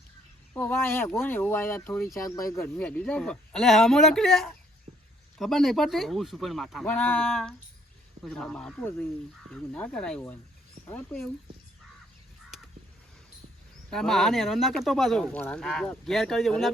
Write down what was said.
ઓ વાહ, હે ગોને એવું વાય થોડી શાકભાજી ઘરનું હેડ્યું જાય કે. અલે હામો લકડી ખબર નહીં પડતી. બહુ સુપર માથા. પણ આ તારા બાપો છે, એવું ના કરાય હોય. હવે તો એવું. તાર મહાને હેરાન ના કરતો પાછો. ઘેર કરી દેવું ના.